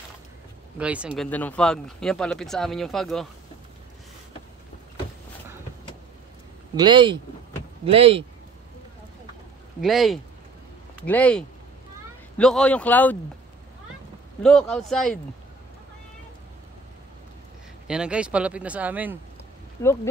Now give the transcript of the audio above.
Guys, ang ganda ng fog. Yan, palapit sa amin yung fog, oh. Glay! Glay! Glay! Glay! Look, oh, yung cloud. Look outside. Yan na guys, palapit na sa amin. Look.